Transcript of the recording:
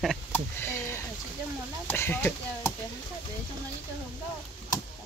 Ê, chị cho muốn nó có giờ cái không khác để xong nó cho không đâu.